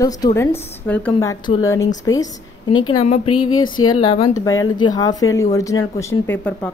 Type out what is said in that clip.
Hello students, welcome back to Learning Space. இன்றைக்கி நம்ம previous year 11th biology half yearly original question paper.